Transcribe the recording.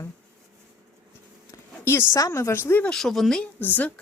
І саме важливе, що вони з